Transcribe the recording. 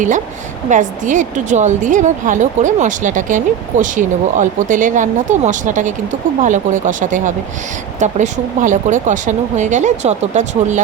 দিলাম। ব্যাস, দিয়ে একটু জল দিয়ে এবার ভালো করে মশলাটাকে আমি কষিয়ে নেব। অল্প তেলের রান্না তো, মশলাটাকে কিন্তু খুব ভালো করে কষাতে হবে। তারপরে খুব ভালো করে কষানো হয়ে গেলে যতটা ঝোল।